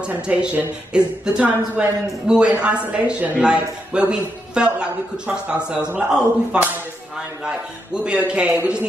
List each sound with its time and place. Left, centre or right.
0.0 s a man's voice: centre